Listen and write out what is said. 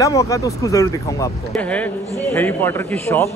मौका तो उसको जरूर दिखाऊंगा आपको। ये है हैरी पॉटर की शॉप।